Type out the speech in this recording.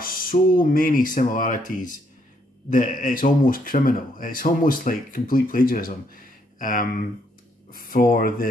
So many similarities that it's almost criminal. It's almost like complete plagiarism for